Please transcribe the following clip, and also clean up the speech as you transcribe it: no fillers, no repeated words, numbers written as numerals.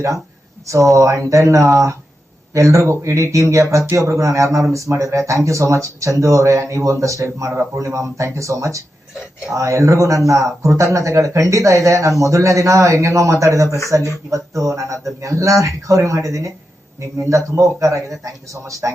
So and then ಎಲ್ರಿಗೂ, ಇಡೀ ಟೀಮ್ಗೆ, ಪ್ರತಿಯೊಬ್ಬರಿಗೂ, ನಾನು ಯಾರನ್ನಾರು ಮಿಸ್ ಮಾಡಿದ್ರೆ thank you so much. Chandu ಅವರೇ, ನೀವು ಒಂದಷ್ಟು ಹೆಲ್ಪ್ ಮಾಡಿದ್ರ. Purnima, thank you so much. ಎಲ್ರಿಗೂ ನನ್ನ ಕೃತಜ್ಞತೆಗಳು ಖಂಡಿತ ಇದೆ. ನಾನು ಮೊದಲನೇ ದಿನ ಹೆಂಗೆಂಗೋ ಮಾತಾಡಿದ ಪ್ರೆಸ್ ಅಲ್ಲಿ, ಇವತ್ತು ನಾನು ಅದನ್ನೆಲ್ಲ ರಿಕವರಿ ಮಾಡಿದ್ದೀನಿ. ನಿಮ್ಮಿಂದ ತುಂಬಾ ಉಪಕಾರ ಆಗಿದೆ. Thank you so much, thank.